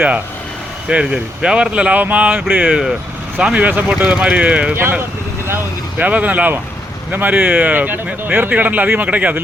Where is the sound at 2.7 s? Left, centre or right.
Centre.